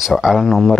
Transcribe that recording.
Soal nomor